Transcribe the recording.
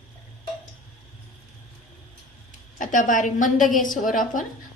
आता बारीक मंद गॅसवर आपण